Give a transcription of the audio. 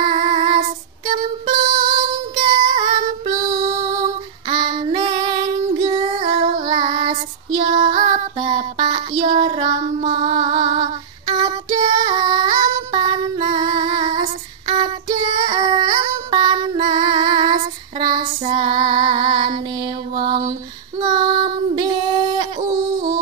Kemplung kemplung aneng gelas ya bapak ya Rama, adem panas, adem panas rasane wong ngombe.